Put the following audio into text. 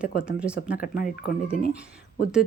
ಕೊತ್ತಂಬರಿ ಸೊಪ್ಪನ್ನ ಕಟ್ ಮಾಡಿ ಇಟ್ಕೊಂಡಿದ್ದೀನಿ. ಉದ್ದು.